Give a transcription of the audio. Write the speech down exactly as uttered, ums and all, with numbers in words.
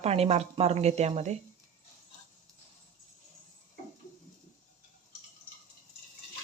पाणी मार मारून घेते यामध्ये.